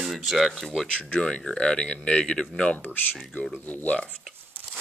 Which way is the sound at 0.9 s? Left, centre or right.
Left.